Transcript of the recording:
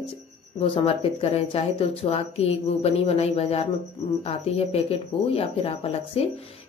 वो समर्पित करें। चाहे तो सुहाग की एक वो बनी बनाई बाजार में आती है पैकेट वो, या फिर आप अलग से।